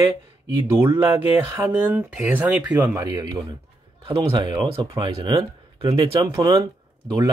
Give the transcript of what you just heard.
이 놀라게 하는 대상에 필요한 말이에요. 이거는 타동사예요. surprise는. 그런데 jump는 놀라.